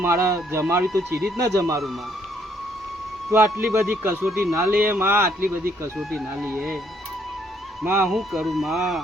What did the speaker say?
મારા જમાડ્યું તો ચીરી જ ના જમાડું માં. તું આટલી બધી કસોટી ના લે માં, આટલી બધી કસોટી ના લે માં. હું કરું માં?